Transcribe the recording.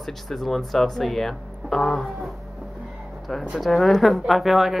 Sausage sizzle and stuff, so yeah. Oh. I feel like I